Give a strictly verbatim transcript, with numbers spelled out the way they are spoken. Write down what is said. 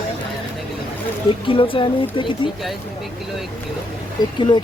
एक किलोचं आहे आणि ते किती? चाळीस रुपये किलो, एक किलो. एक किलो.